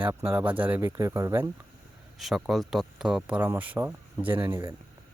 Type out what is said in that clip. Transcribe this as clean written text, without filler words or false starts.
আপনারা বাজারে বিক্রি করবেন, সকল তথ্য পরামর্শ জেনে নেবেন।